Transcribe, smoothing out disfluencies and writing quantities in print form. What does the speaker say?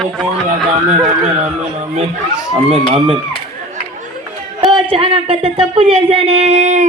పోను గాక. ఆమేన్, ఆమేన్, ఆమేన్, ఆమేన్, ఆమేన్, ఆమేన్. చాలా పెద్ద తప్పు చేశానే.